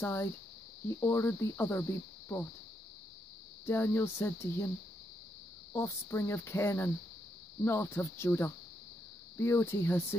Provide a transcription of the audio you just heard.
Side, he ordered the other be brought. Daniel said to him, "Offspring of Canaan, not of Judah, beauty has